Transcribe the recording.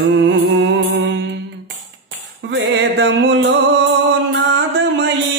వేదములో నాదమయి.